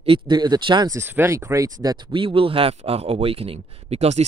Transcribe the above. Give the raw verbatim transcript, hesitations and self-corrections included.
It, the, the chance is very great that we will have our awakening, because this.